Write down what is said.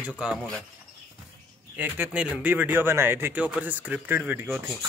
जो काम हो रहा है, एक तो इतनी लंबी वीडियो बनाई थी कि ऊपर से स्क्रिप्टेड वीडियो थी।